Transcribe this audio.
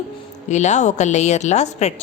ఇలా ఒక లేయర్లా స్ప్రెడ్.